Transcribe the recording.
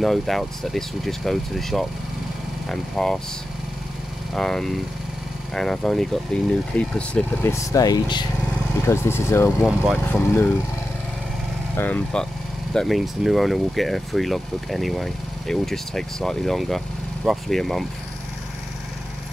No doubts that this will just go to the shop and pass. And I've only got the new keeper slip at this stage because this is a one bike from new, but that means the new owner will get a free logbook anyway. It will just take slightly longer, roughly a month.